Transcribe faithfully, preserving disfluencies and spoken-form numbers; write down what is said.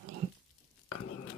にお耳。